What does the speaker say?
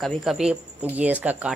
कभी कभी ये इसका।